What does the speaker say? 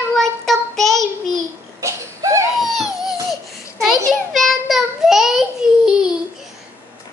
Like the baby. I just found the baby.